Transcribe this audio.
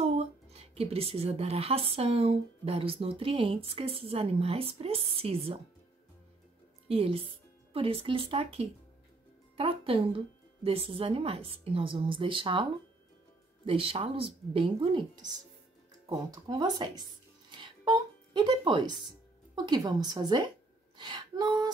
Que precisa dar a ração, dar os nutrientes que esses animais precisam. E eles, por isso que ele está aqui, tratando desses animais. E nós vamos deixá-los bem bonitos. Conto com vocês. Bom, e depois, o que vamos fazer? Nós